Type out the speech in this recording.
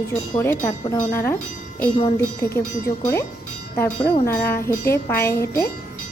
পুজো করে তারপরে ওনারা এই মন্দির থেকে পুজো করে তারপরে ওনারা হেঁটে পায়ে হেঁটে।